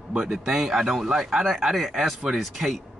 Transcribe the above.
But the thing I don't like, I didn't ask for this cake.